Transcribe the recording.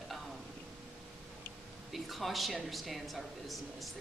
Because she understands our business,